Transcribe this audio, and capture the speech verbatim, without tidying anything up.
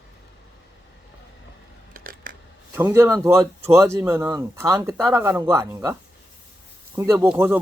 경제만 도와, 좋아지면은 다 함께 따라가는 거 아닌가? 근데 뭐 거기서.